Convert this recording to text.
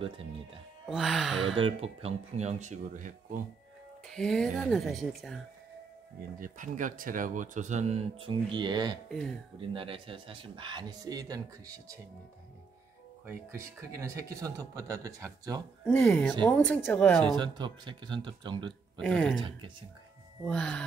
됩니다. 와. 8폭 병풍 형식으로 했고. 대단하다, 네. 진짜. 이게 이제 판각체라고 조선 중기에 예. 우리나라에서 사실 많이 쓰이던 글씨체입니다. 예. 거의 글씨 크기는 새끼손톱보다도 작죠? 네, 엄청 적어요. 제 손톱, 새끼손톱 정도보다 예. 더 작게 쓴 거예요. 와.